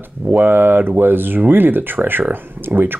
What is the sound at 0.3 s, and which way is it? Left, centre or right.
Speech, right.